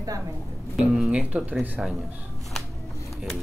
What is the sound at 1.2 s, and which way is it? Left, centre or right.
Speech, right.